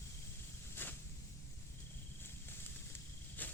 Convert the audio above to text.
(no speech)